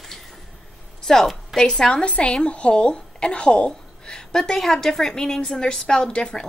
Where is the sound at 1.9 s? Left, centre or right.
Left.